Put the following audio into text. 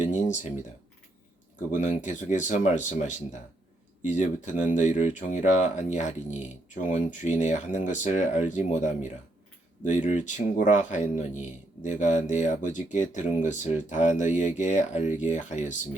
인 셈이다. 그분은 계속해서 말씀하신다. 이제부터는 너희를 종이라 아니하리니 종은 주인의 하는 것을 알지 못함이라. 너희를 친구라 하였노니 내가 내 아버지께 들은 것을 다 너희에게 알게 하였음이라.